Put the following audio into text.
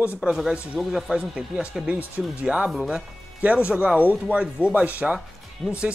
Para jogar esse jogo já faz um tempinho, acho que é bem estilo Diablo, né? Quero jogar Outward, vou baixar. Não sei.